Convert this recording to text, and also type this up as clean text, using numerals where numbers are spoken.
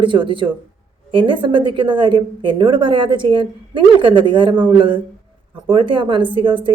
ചോദിച്ചോ? എന്നെ സംബന്ധിക്കുന്ന കാര്യം എന്നോട് പറയാതെ ചെയ്യാൻ നിങ്ങൾക്കെന്ത് അധികാരമാണുള്ളത്? അപ്പോഴത്തെ ആ മാനസികാവസ്ഥ.